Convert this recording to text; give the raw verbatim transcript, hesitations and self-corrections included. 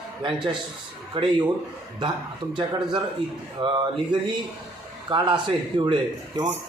यांच्याकडे येऊन धा तुमच्याकडे जर लिगली कार्ड असेल पिवळे किंवा.